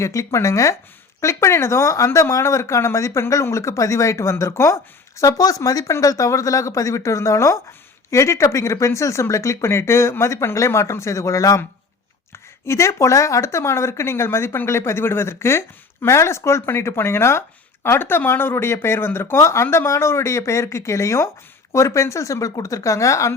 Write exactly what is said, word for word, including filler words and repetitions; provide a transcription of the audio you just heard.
Click பண்ணுங்கள். Click பண்ணினதும் அந்த மாணவருக்கான மதிப்பெண்கள் உங்களுக்கு பதிவாயிட்டு வந்திருக்கும். சப்போஸ் மதிப்பெண்கள் தவறுதலாக பதிவிட்டு இருந்தாலும் எடிட் அப்படிங்கிற பென்சில் சிம்பிளை கிளிக் பண்ணிவிட்டு மதிப்பெண்களை மாற்றம் செய்து கொள்ளலாம். இதே போல் அடுத்த மாணவருக்கு நீங்கள் மதிப்பெண்களை பதிவிடுவதற்கு மேலே ஸ்க்ரோல் பண்ணிட்டு போனீங்கன்னா அடுத்த மாணவருடைய பெயர் வந்திருக்கும். அந்த மாணவருடைய பெயருக்கு கீழேயும் ஒரு பென்சில் சிம்பிள் கொடுத்துருக்காங்க. அந்த.